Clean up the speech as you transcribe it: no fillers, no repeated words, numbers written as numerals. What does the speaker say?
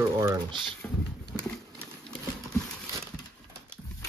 Orange.